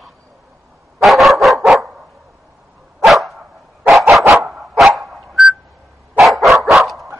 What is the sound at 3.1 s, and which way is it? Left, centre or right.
Dog, centre.